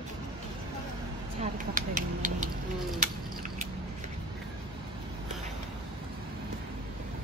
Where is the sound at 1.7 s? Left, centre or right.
Right.